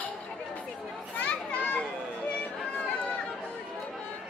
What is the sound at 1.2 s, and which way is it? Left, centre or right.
Children playing, left.